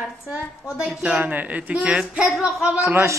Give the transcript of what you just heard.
Kartı. O da Bir kim? tane etiket. Luis Pedro Cavani. Flash.